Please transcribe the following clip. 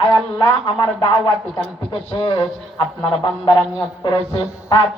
আয় আল্লাহ, আমার দাওয়াত এখান থেকে শেষ। আপনার বান্দারা নিয়ত করেছে।